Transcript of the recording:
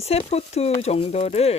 세 포트 정도를.